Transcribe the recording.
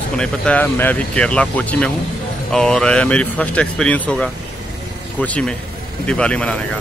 को नहीं पता है, मैं अभी केरला कोची में हूँ और मेरी फर्स्ट एक्सपीरियंस होगा कोची में दिवाली मनाने का।